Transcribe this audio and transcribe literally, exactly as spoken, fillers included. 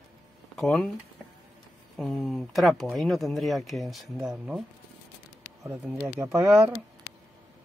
Con un trapo. Ahí no tendría que encender, ¿no? Ahora tendría que apagar.